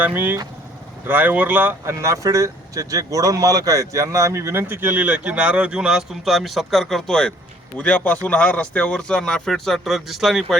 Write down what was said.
आम्ही ड्रायव्हरला आणि नाफेडचे जे गोडाऊन मालक आहेत यांना आम्ही विनंती केलेली आहे की नारळ देऊन आज तुमचा आम्ही सत्कार करतो आहेत. उद्यापासून हा रस्त्यावरचा नाफेडचा ट्रक दिसला नाही पाहिजे.